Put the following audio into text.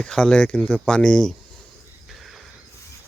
খালে কিন্তু পানি।